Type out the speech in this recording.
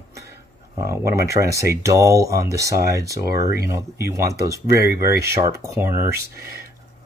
what am I trying to say, dull on the sides, or you know, you want those very, very sharp corners.